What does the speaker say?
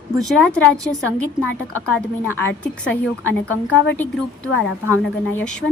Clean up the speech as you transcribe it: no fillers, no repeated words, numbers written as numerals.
ગુજરાત રાજ્ય સંગીત નાટક અકાદમીના આર્થિક સહયોગ અને કંકાવટી ગ્રુપ દ્વારા ભાવનગરના યશવંત.